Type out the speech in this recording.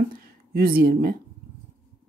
120.